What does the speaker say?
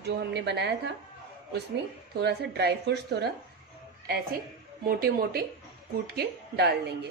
जो हमने बनाया था उसमें थोड़ा सा ड्राई फ्रूट्स थोड़ा ऐसे मोटे मोटे कूट के डाल देंगे।